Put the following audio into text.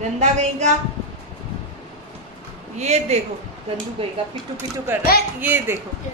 गंदा कहीं का, ये देखो गंदू कहीं का पिट्टू पिट्टू कर रहा है, ये देखो।